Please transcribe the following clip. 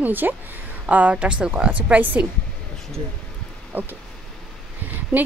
নিচে টার্সেল করা আছে। প্রাইসিং ওকে।